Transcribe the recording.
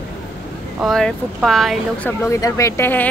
और फुप्पा ये लोग सब लोग इधर बैठे हैं।